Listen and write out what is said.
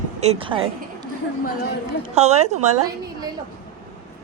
एक आहे. हवंय तुम्हाला?